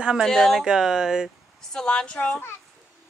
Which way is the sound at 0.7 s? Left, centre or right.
Centre.